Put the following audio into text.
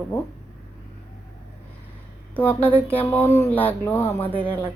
তো আপনাদের কেমন লাগলো আমাদের এলাকা?